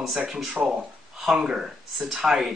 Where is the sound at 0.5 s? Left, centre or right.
Right.